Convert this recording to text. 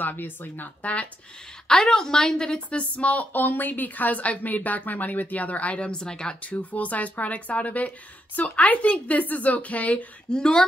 Obviously not that. I don't mind that it's this small only because I've made back my money with the other items and I got two full-size products out of it. So I think this is okay. Normally,